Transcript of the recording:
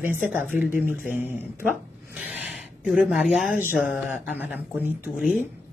27 avril 2023. Heureux mariage à Madame Konnie Touré.